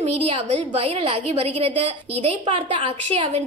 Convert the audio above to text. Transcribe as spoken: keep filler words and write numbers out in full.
மீடியாவில் வைரலாகி வருகிறது. இதை பார்த்த அக்ஷயாவின்